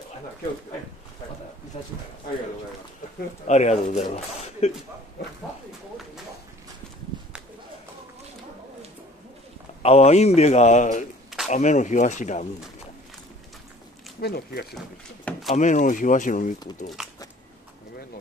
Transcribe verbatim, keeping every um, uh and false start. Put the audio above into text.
気をつけて。ありがとうございます。ありがとうございます。阿波インベが雨の日はしなん。雨の東の雨の日はしのみこと。雨の。